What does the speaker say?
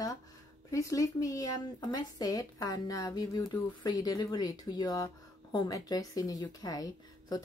Please leave me a message and we will do free delivery to your home address in the UK. So.